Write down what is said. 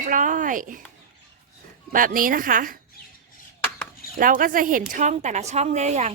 ร้อย แบบนี้นะคะ เราก็จะเห็นช่องแต่ละช่องได้อย่าง